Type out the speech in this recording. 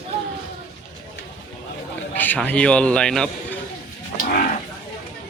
Sahiwal line up.